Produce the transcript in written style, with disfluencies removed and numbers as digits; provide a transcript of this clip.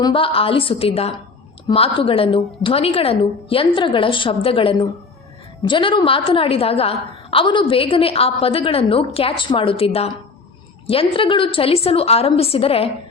ತುಂಬಾ ಆಲಿಸುತ್ತಿದ್ದ. ಮಾತುಗಳನ್ನು, ಧ್ವನಿಗಳನ್ನು, ಯಂತ್ರಗಳ ಶಬ್ದಗಳನ್ನು. ಜನರು ಮಾತನಾಡಿದಾಗ ಅವನು ಬೇಗನೆ ಆ ಪದಗಳನ್ನು ಕ್ಯಾಚ್ ಮಾಡುತ್ತಿದ್ದ. ಯಂತ್ರಗಳು ಚಲಿಸಲು ಆರಂಭಿಸಿದರೆ.